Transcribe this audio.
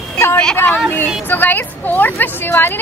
Third पे Avani. So guys fourth पे शिवानी।